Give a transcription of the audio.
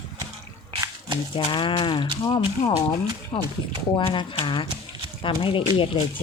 นี่จ้าหอมหอมหอมพริกขั่วนะคะตำให้ละเอียดเลย